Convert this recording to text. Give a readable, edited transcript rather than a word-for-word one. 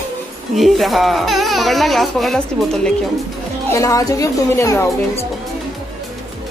ये रहा, पकड़ना ग्लास, पकड़ना, इसकी बोतल लेके आओ। मैं नहा चुकी हूँ, तुम ही नहाओगे इसको।